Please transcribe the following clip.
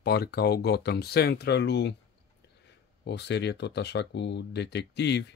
Parcă au Gotham Central-ul, o serie tot așa cu detectivi.